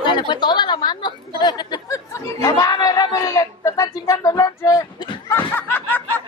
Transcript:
Se le fue toda la mano. ¡No mames, referee! ¡Le te están chingando el lonche!